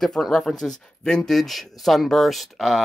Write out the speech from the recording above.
Different references, vintage, Sunburst,